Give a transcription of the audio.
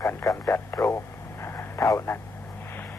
การกำจัดโรค เท่านั้น